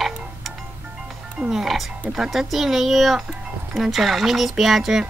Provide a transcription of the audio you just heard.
Niente, le patatine io non ce l'ho, mi dispiace.